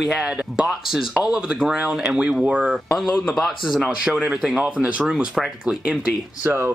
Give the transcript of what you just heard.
We had boxes all over the ground, and we were unloading the boxes, and I was showing everything off, and this room was practically empty. So